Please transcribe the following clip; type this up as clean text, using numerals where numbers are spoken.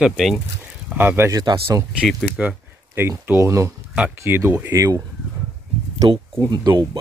Também a vegetação típica em torno aqui do rio Tucunduba.